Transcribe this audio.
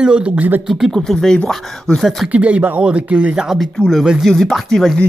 Donc je vais mettre le clip comme ça vous allez voir, ça truc bien marrant avec les Arabes et tout là. Vas-y, on est parti, vas-y.